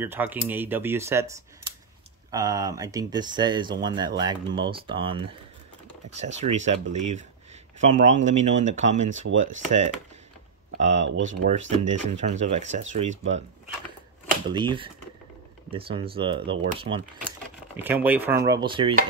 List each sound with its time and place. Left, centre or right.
0.0 s speech: centre
2.3 s speech: centre
14.5 s speech: centre
17.8 s speech: centre